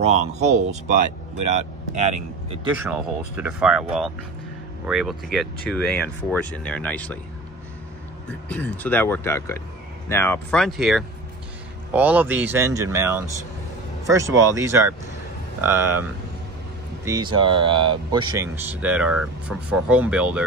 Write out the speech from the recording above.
Wrong holes, but without adding additional holes to the firewall, we're able to get two AN4s in there nicely. So that worked out good. Now up front here, all of these engine mounts, first of all, these are bushings that are for home builders.